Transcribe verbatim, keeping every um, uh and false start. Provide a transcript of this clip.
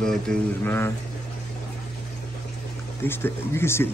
Little dudes, man. They st- you can see.